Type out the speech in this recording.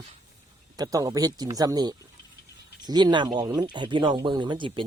ก็ต้องเอาไปเฮ็ดกินซ้ำนี่ สิรินน้ำออกนี่มันให้พี่น้องเบิ่งนี่มันสิเป็น